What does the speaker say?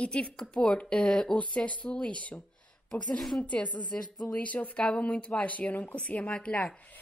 E tive que pôr o cesto do lixo, porque se eu não metesse o cesto do lixo ele ficava muito baixo e eu não me conseguia maquilhar.